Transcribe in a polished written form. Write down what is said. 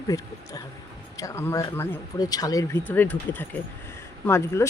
বের করতে হবে। আমরা মানে উপরে ছালের ভিতরে ঢুকে থাকে মাছগুলো।